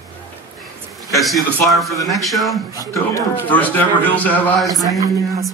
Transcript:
You guys see the flyer for the next show? October, first ever Hills Have Eyes reunion.